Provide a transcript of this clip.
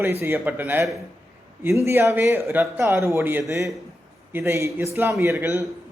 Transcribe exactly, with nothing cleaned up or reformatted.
செய்யப்பட்டனர். இந்தியாவே இரத்த ஆறு ஓடியது. இதை இஸ்லாமியர்கள்.